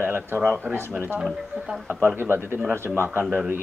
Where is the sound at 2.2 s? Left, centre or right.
Right.